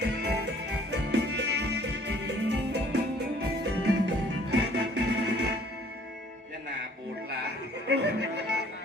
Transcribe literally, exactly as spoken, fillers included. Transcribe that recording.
ยาหนาบูดลา